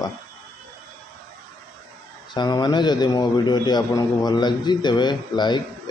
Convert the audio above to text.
ସାଙ୍ଗମାନେ, ଯଦି ମୋ ଭିଡ଼ିଓଟି ଆପଣଙ୍କୁ ଭଲ ଲାଗିଛି, ତେବେ ଲାଇକ୍।